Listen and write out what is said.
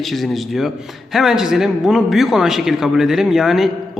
Çiziniz diyor. Hemen çizelim. Bunu büyük olan şekil kabul edelim. Yani